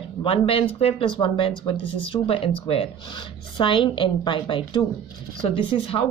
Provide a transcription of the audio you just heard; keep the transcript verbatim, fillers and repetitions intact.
one by n square plus one by n square, this is two by n square sine n pi by two. So this is how.